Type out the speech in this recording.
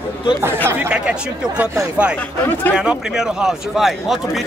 Fica quietinho no teu canto aí, vai. Menor primeiro round, vai. Bota o beat.